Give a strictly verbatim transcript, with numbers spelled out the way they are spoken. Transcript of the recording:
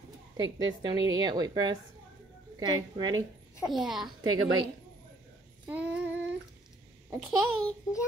Take this. Don't eat it yet. Wait for us. Okay, ready? Yeah. Take a bite. Uh, okay.